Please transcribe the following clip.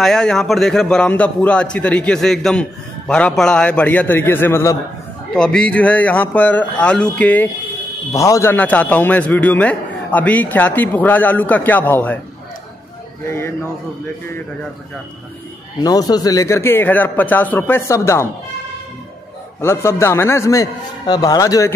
आया यहाँ पर देख रहे बरामदा पूरा अच्छी तरीके से एकदम भरा पड़ा है, बढ़िया तरीके से मतलब। तो अभी जो है यहाँ पर आलू के भाव जानना चाहता हूँ मैं इस वीडियो में। अभी ख्याति पुखराज आलू का क्या भाव है? ये 900 लेके 1050। 900 से लेकर के 1050 रुपये सब दाम, मतलब सब दाम है ना इसमें। भाड़ा जो है।